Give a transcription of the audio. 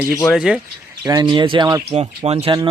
পড়েছে। এখানে নিয়েছে আমার 55।